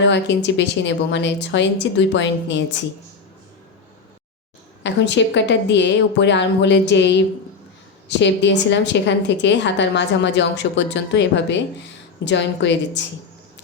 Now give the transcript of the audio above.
1 ইঞ্চি বেশি নেব, মানে 6 ইঞ্চি 2 পয়েন্ট নিয়েছি। এখন শেপ কাটার দিয়ে উপরে আর্মহোলের যেই শেপ দিয়েছিলাম সেখান থেকে হাতার মাঝামাঝি অংশ পর্যন্ত এভাবে জয়েন করে দিচ্ছি।